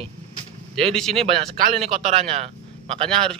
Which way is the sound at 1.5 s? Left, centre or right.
Right.